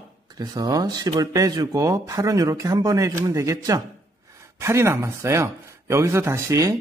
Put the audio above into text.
그래서 10을 빼주고 8은 이렇게 한 번 해주면 되겠죠? 8이 남았어요. 여기서 다시.